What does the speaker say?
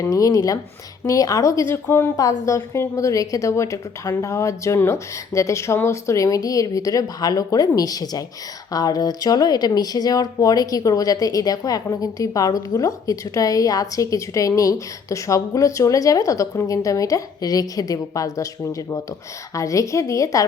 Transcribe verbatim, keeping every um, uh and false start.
নিয়ে নিলাম। নিয়ে আরও কিছুক্ষণ পাঁচ দশ মিনিট মতো রেখে দেবো এটা একটু ঠান্ডা হওয়ার জন্য, যাতে সমস্ত রেমেডি এর ভিতরে ভালো করে মিশে যায়। আর চলো এটা মিশে যাওয়ার পরে কি করবো, যাতে এই দেখো এখনও কিন্তু এই বারুদগুলো কিছুটাই আছে কিছুটাই নেই, তো সবগুলো চলে যাবে ততক্ষণ কিন্তু আমি এটা রেখে দেবো পাঁচ দশ মিনিটের মতো। আর রেখে দিয়ে তার।